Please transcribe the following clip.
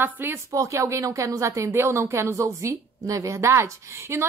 Aflitos porque alguém não quer nos atender ou não quer nos ouvir, não é verdade? E nós